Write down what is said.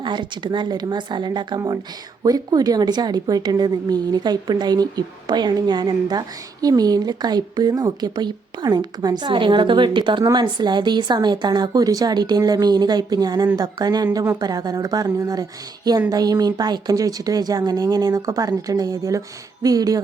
അരച്ചിട്ട് നല്ലൊരു മസാല ഉണ്ടാക്കാൻ പോകുന്നുണ്ട്. ഒരു കുരു അങ്ങോട്ട് ചാടിപ്പോയിട്ടുണ്ട്. മീൻ കയ്പുണ്ടായിനി. ഇപ്പോഴാണ് ഞാൻ എന്താ ഈ മീനിൽ കയ്പ് നോക്കിയപ്പോൾ ഇപ്പോഴാണ് എനിക്ക് മനസ്സിലായത്. കാര്യങ്ങളൊക്കെ വെട്ടി തുറന്ന് മനസ്സിലായത് ഈ സമയത്താണ്. ആ കുരു ചാടിയിട്ടില്ല മീൻ കയ്പ്. ഞാൻ എന്തൊക്കെ ഞാൻ എന്റെ മുപ്പരാക്കാനോട് പറഞ്ഞു എന്ന് പറയും. എന്താ ഈ മീൻ പയക്കം ചോദിച്ചിട്ട് വെച്ചാൽ അങ്ങനെ എങ്ങനെയെന്നൊക്കെ പറഞ്ഞിട്ടുണ്ട്. ഏതായാലും വീഡിയോ.